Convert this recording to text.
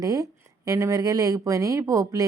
ఎండుమిరగాయలు వేగిపోయినాయి. పోపులు.